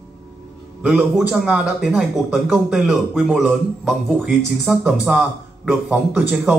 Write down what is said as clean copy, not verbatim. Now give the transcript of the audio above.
Lực lượng vũ trang Nga đã tiến hành cuộc tấn công tên lửa quy mô lớn bằng vũ khí chính xác tầm xa được phóng từ trên không.